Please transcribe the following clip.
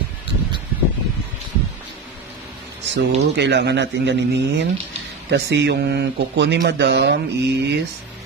So, kailangan natin ganinin kasi yung kuko ni Madam is